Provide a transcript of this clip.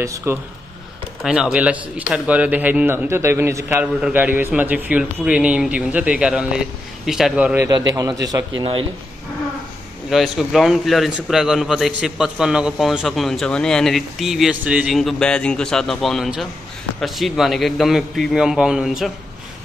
यसको, होइन। अब यसलाई स्टार्ट गरेर देखाइदिँदा हुन्थ्यो, तैपनि चाहिँ कार्बोरेटर गाडी हो, यसमा चाहिँ फ्युल पुरै नै इम्टी हुन्छ, त्यही कारणले स्टार्ट गरेर देखाउन चाहिँ सकिएन अहिले। र यसको ग्राउन्ड क्लियरेन्सको कुरा गर्नुपर्दा 155को पाउन सक्नुहुन्छ भने यहाँनिर टिभीएस रेजिङको ब्याजिङको साथमा पाउनुहुन्छ। र सिट भनेको एकदमै प्रिमियम पाउनुहुन्छ।